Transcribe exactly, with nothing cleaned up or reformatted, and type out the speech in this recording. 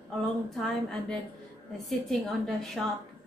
A long time and then uh, sitting on the shop.